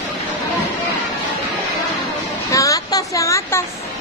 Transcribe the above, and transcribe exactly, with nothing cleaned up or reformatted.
Yang atas, yang atas.